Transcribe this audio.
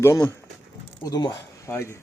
Додому? Удома. Айді.